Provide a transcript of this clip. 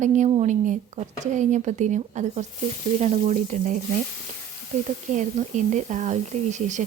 തുടങ്ങിയ മോർണിംഗ് കുറച്ച് കഴിഞ്ഞപ്പോഴത്തേനും അത് കുറച്ച് സ്പീഡാണ് കൂടിയിട്ടുണ്ടായിരുന്നേ. അപ്പോൾ ഇതൊക്കെയായിരുന്നു എന്റെ രാവിലത്തെ വിശേഷം.